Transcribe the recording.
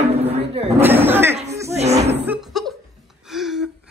Critter. Please.